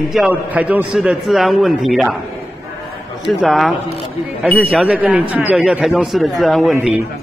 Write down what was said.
请教台中市的治安问题啦，市长，还是想要再跟您请教一下台中市的治安问题。